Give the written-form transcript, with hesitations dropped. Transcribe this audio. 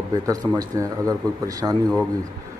बेहतर समझते हैं। अगर कोई परेशानी होगी।